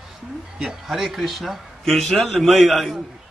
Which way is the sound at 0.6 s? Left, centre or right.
Centre.